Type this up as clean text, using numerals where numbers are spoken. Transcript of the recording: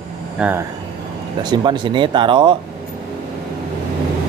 Nah, kita simpan di sini, taruh.